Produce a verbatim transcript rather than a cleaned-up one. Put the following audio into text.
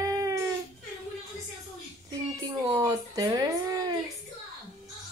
Drinking water.